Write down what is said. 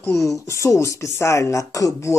Соус специально к